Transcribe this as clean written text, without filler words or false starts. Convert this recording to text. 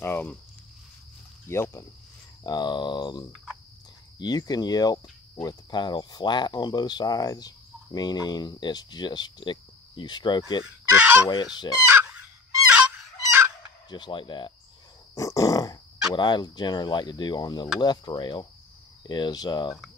Yelping. You can yelp with the paddle flat on both sides, meaning it's just, you stroke it just the way it sits, just like that. What I generally like to do on the left rail is